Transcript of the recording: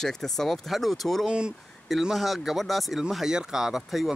Sheegtay sababta hadhow toolo uun ilmaha gabadhaas ilmaha yar qaadatay waa.